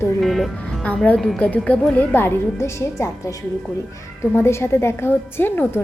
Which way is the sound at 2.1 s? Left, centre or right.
Left.